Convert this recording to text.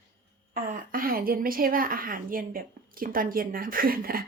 อาหารเย็นไม่ใช่ว่าอาหารเย็นแบบกินตอนเย็นนะเพื่อนนะ